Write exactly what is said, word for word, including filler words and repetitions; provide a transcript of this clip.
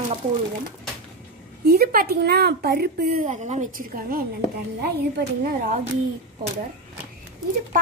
நாங்கள் போடுவோம். இது பார்த்தீங்கன்னா பருப்பு அதெல்லாம் வச்சுருக்காங்க, என்னன்னு தெரியல. இது பார்த்தீங்கன்னா ராகி பவுடர். இது.